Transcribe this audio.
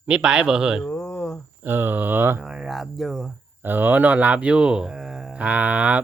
มีไปบ่เหิน อยู่ เออ นอนหลับอยู่ เออ นอนหลับอยู่ เออ ครับ